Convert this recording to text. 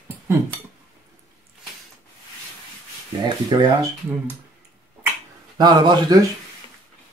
Ja, echt Italiaans. Nou, dat was het dus.